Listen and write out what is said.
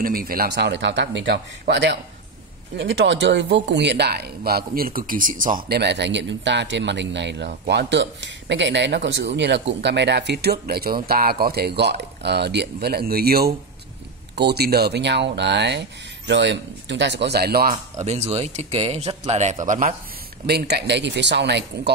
Nên mình phải làm sao để thao tác bên trong. Các bạn thấy không? Những cái trò chơi vô cùng hiện đại và cũng như là cực kỳ xịn sò, đem lại trải nghiệm chúng ta trên màn hình này là quá ấn tượng. Bên cạnh đấy nó còn sở hữu như là cụm camera phía trước để cho chúng ta có thể gọi điện với lại người yêu, cô Tinder với nhau đấy. Rồi chúng ta sẽ có giải loa ở bên dưới, thiết kế rất là đẹp và bắt mắt. Bên cạnh đấy thì phía sau này cũng có.